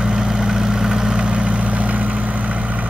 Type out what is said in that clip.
(no speech)